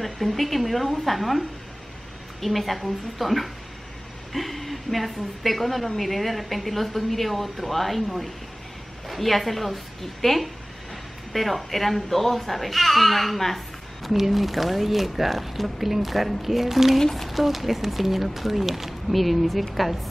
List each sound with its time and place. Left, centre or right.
0.0 s speech: centre
2.4 s a woman's voice: centre
14.1 s speech: centre